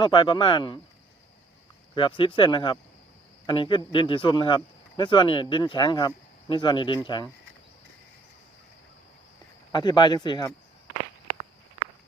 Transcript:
ลงไปประมาณ เกือบ10 เซนนะครับ อันนี้คือดินที่ซุ่มนะครับ ในส่วนนี้ดินแข็งครับ ในส่วนนี้ดินแข็ง อธิบายจังสี่ครับ